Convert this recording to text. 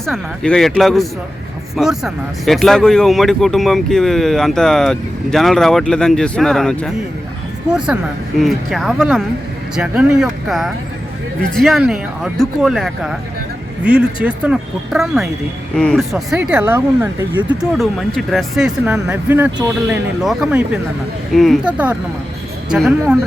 అన్న. ఇక ఎట్లాగూ అఫ్ కోర్స్ అన్న. ఎట్లాగూ ఇక ఉమ్మడి కుటుంబంకి అంత జనాలు రావట్లేదని చేస్తున్నారు అనొచ్చా? అఫ్ కోర్స్ అన్న. ఇది కేవలం జగన్ యొక్క విజయాన్ని అడ్డుకోలేక వీళ్ళు చేస్తున్న కుట్రన్న ఇది. ఇప్పుడు సొసైటీ ఎలాగుందంటే ఎదుటోడు మంచి డ్రెస్ వేసినా నవ్వినా చూడలేని లోకం అయిపోయిందన్న. ఇంత దారుణమా జగన్మోహన్.